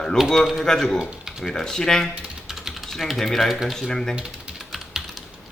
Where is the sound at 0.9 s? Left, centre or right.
Centre.